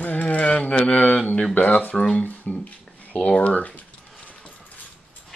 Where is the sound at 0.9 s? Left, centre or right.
Left.